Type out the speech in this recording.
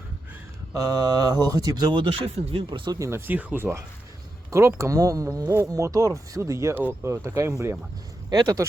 Логотип заводу Шифенг, він присутній на всіх кузовах. Коробка, мотор, всюди є така емблема. Это то,